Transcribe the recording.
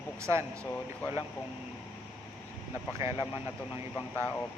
Buksan. So di ko alam kung napakialaman na to ng ibang tao.